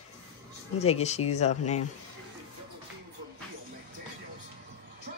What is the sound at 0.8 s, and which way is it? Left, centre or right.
Speech, centre.